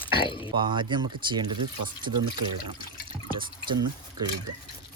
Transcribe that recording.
അപ്പോൾ ആദ്യം നമുക്ക് ചെയ്യേണ്ടത് ഫസ്റ്റ് ഇതൊന്ന് കഴുകണം. ജസ്റ്റ് ഒന്ന് കഴുകുക.